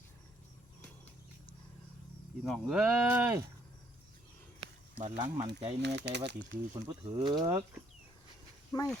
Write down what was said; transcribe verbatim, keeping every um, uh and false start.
พี่น้องเอ้ย บัดหลังมั่นใจแน่ใจว่าสิถือคนผู้ถือ ไม่